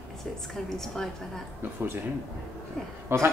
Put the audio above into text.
So it's kind of inspired by that. Look forward to hearing it. Yeah. Well, thank